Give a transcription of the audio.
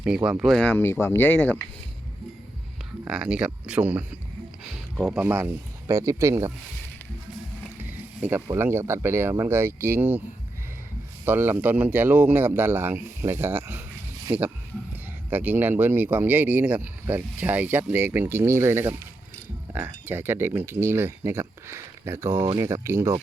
มีความสวยงามมีความใหญ่นะครับ นี่ครับทรงมัน ก็ประมาณ80เซนครับ นี่ครับผลหลังจากตัดไปแล้วมันก็กิ่ง ตอนลำต้นมันจะโล่งนะครับด้านหลังแล้วก็ นี่ครับ ก็กิ่งด้านบนมีความใหญ่ดีนะครับก็ชายจัดเด็กเป็นกิ่งนี้เลยนะครับ ชายจัดเด็กเป็นกิ่งนี้เลยนะครับ แล้วก็เนี่ยครับกิ่งต่อ